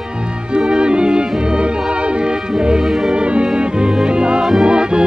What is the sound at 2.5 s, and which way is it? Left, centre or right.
Music, right.